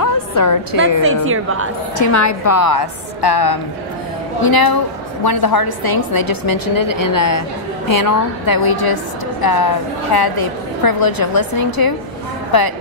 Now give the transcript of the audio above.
Or to... Let's say to your boss. To my boss. You know, one of the hardest things, and they just mentioned it in a panel that we just had the privilege of listening to, but